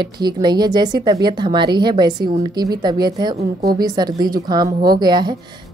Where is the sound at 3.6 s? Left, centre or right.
Centre.